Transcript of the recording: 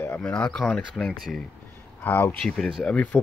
I mean, I can't explain to you how cheap it is. I mean, for